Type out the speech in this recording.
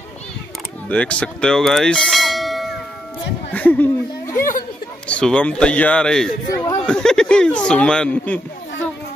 देख सकते हो गाइस, शुभम तैयार है। सुमन।